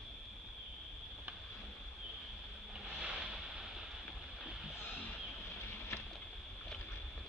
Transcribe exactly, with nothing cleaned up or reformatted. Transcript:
(no speech)